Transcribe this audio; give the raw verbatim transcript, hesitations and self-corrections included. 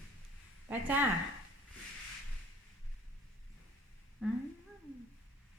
ไปจ้า อืม